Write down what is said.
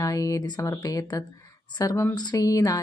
സമർപ്പയേത്തത്. സർവം ശ്രീ.